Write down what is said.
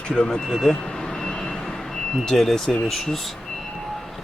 Kilometrede CLS 500.